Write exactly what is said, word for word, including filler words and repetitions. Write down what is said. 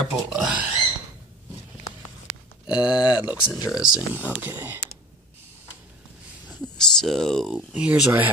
That looks interesting. Okay. So here's where I have.